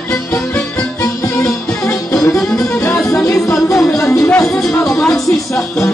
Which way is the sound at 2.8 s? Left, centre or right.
Left.